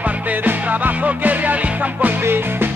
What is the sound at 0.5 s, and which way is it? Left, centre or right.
Music, right.